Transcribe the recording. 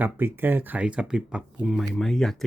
ลับไปแก้ไขกลับไปปรับปรุงใหม่ไหมอยากจะ